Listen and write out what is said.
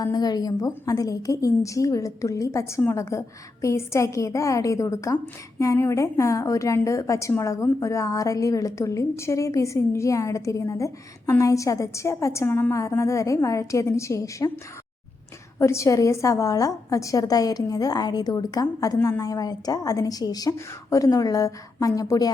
വന്നു കഴിയുമ്പോൾ അതിലേക്ക് ഇഞ്ചി, വെളുത്തുള്ളി, പച്ചമുളക് പേസ്റ്റാക്കിയത് ആഡ് ചെയ്ത് കൊടുക്കാം. ഞാനിവിടെ ഒരു 2 പച്ചമുളകും ഒരു 6 അല്ലി വെളുത്തുള്ളിയും ചെറിയ പീസ് ഇഞ്ചിയാണ് എടുത്തിരിക്കുന്നത്. നന്നായി ചതച്ച് പച്ചമണം മാറുന്നത് വരെ വഴറ്റിയതിന് ശേഷം ഒരു ചെറിയ സവാള ചെറുതായി അരിഞ്ഞത് ആഡ് ചെയ്ത് കൊടുക്കാം. അത് നന്നായി വഴറ്റുക. അതിന് ശേഷം ഒരു നുള്ള് മഞ്ഞൾപ്പൊടി.